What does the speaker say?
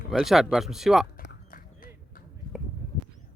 Well shot batsman Siva.